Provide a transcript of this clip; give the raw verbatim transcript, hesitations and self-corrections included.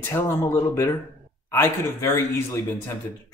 Tell I'm a little bitter. I could have very easily been tempted to